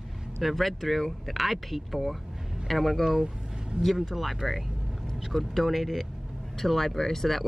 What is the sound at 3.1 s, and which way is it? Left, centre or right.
Speech, centre.